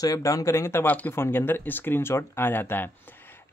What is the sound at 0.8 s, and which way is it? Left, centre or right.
Speech, left.